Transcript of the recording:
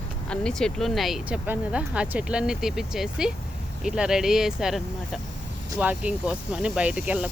అన్ని చెట్లు ఉన్నాయి చెప్పాను కదా, ఆ చెట్లన్నీ తీపిచ్చేసి ఇట్లా రెడీ చేశారనమాట వాకింగ్ కోసమని బయటకు.